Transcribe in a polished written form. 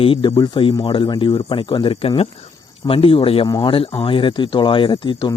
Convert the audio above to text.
855 model வண்டி விற்பனைக்கு வந்திருக்குங்க. வண்டியுடைய மாடல் 1990.